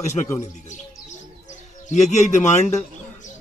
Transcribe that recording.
इसमें क्यों नहीं दी गई? ये की डिमांड।